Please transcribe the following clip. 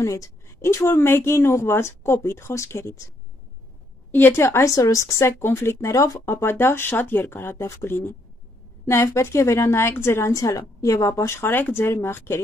Ինչ-որ մեկին ուղղված կոպիտ խոսքերից։ Եթե այս օրը սկսեք կոնֆլիկտներով, ապա դա շատ երկարատև կլինի։ Նաև պետք է վերանայեք ձեր անցյալը և ապաշխարեք ձեր մեղքերից։